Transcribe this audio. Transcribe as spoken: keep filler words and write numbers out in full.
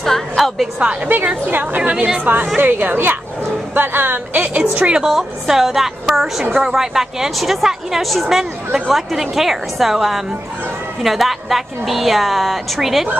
Spot. Oh, big spot. A bigger, you know, a medium spot. There you go. Yeah. But um, it, it's treatable, so that fur should grow right back in. She just had, you know, she's been neglected in care, so, um, you know, that, that can be uh, treated.